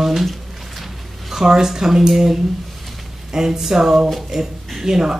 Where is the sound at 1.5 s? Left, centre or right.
Centre.